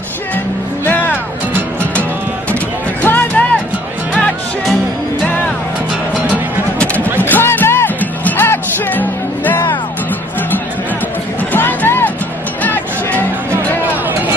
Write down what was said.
Now. Climate action now. Climate action now. Climate action now.